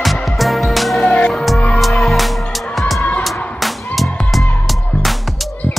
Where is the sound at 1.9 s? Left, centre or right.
Centre.